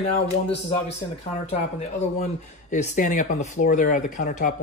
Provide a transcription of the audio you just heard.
Now, one, this is obviously on the countertop, and the other one is standing up on the floor there. I have the countertop